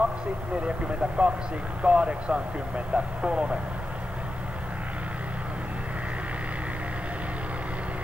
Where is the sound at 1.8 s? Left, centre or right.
Right.